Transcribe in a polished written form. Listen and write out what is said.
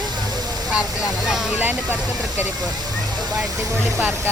പാർക്കിലാണല്ലേ? വീലാൻഡ് park Trikaripur. അപ്പോൾ അടിപൊളി പാർക്കാണ്.